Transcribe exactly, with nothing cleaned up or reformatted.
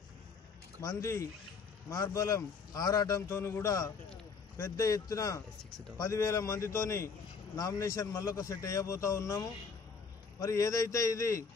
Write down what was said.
మంది మార్బలం ఆరాటంతో కూడా పెద్ద ఎత్తున పదివేల మందితోని నామినేషన్ మళ్ళొక సెట్ వేయబోతా ఉన్నాము. మరి ఏదైతే ఇది.